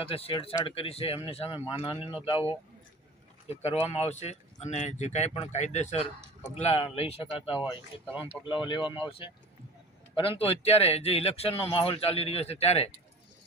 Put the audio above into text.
સાથે છેડછાડ કરી છે એમની સામે માનહાનિનો દાવો એ કરવામાં આવશે અને જે કાંઈ પણ કાયદેસર પગલાં લઈ શકાતા હોય એ તમામ પગલાઓ લેવામાં આવશે. પરંતુ અત્યારે જે ઇલેક્શનનો માહોલ ચાલી રહ્યો છે ત્યારે